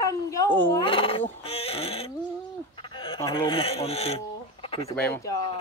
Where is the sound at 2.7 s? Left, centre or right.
Centre.